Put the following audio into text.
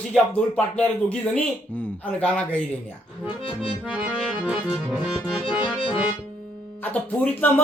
दोन पार्टनर दोघी जणी आणि गाणा गाई रे. आता पुरीतला.